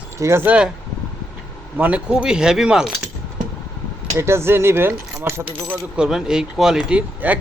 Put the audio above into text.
ঠিক আছে, মানে খুবই হেভি মাল। এটা যে নেবেন আমার সাথে যোগাযোগ করবেন। এই কোয়ালিটির এক।